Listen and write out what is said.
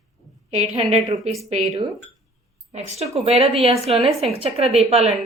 800 rupees పేరు. Next Kubera దియాస్లోనే శంఖచక్ర దీపాలండి.